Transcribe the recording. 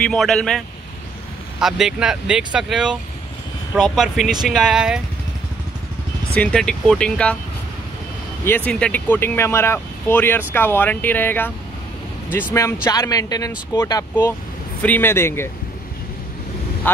Model में आप देख सक रहे हो, प्रॉपर फिनिशिंग आया है सिंथेटिक कोटिंग का। ये सिंथेटिक कोटिंग में हमारा 4 इयर्स का वारंटी रहेगा, जिसमें हम 4 मेंटेनेंस कोट आपको फ्री में देंगे।